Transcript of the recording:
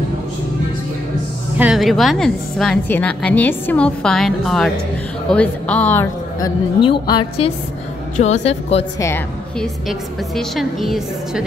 Hello everyone, and this is Valentina Anissimov Fine Art with our new artist Joseph Coetzee. His exposition is today.